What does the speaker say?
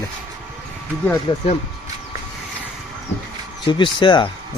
ఇది అట్లా సేమ్. చూపిస్తే.